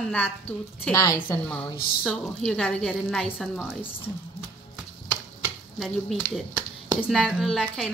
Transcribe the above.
Not too thick. Nice and moist. So you gotta get it nice and moist. Then you beat it. It's not like kind.